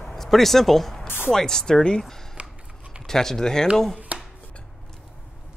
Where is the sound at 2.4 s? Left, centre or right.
Right.